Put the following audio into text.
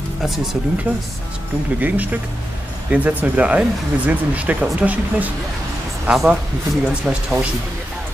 Das hier ist der dunkle, das dunkle Gegenstück. Den setzen wir wieder ein. Wie wir sehen, sind die Stecker unterschiedlich, aber wir können die ganz leicht tauschen.